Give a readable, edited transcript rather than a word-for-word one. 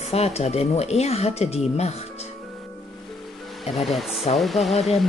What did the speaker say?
Vater, denn nur er hatte die Macht. Er war der Zauberer der